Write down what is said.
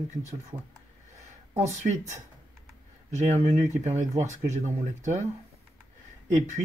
Qu'une seule fois. Ensuite, j'ai un menu qui permet de voir ce que j'ai dans mon lecteur. Et puis,